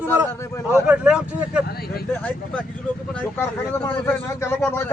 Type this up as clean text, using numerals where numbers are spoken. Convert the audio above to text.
तुम्हाला? अहो, घडलंय आमच्या एकत. तो कारखान्याचा माणूस आहे ना, त्याला बोलवायचं.